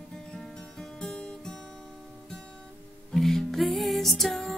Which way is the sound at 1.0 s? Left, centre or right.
Centre.